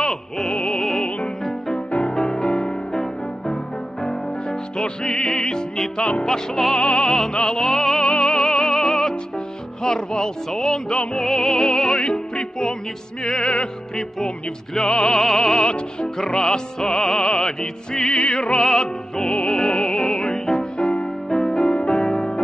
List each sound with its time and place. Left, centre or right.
0.0 s opera: left
2.0 s music: left
4.0 s music: left
6.8 s music: left
7.1 s music: left
8.0 s music: left
13.9 s music: left
15.1 s music: left
20.7 s music: left
21.3 s music: left